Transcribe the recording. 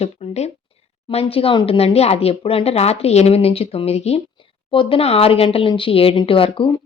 చెప్పుకుంటే మంచిగా ఉంటుందండి. అది ఎప్పుడు అంటే రాత్రి 8 నుంచి 9కి, పొద్దున 6 గంటల నుంచి 7 వరకు.